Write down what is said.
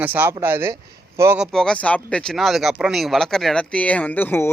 சாப்பிடாது. போக போக சாப்பிட்டுச்சுன்னா அதுக்கப்புறம் நீங்கள் வளர்க்குற இடத்தையே வந்து.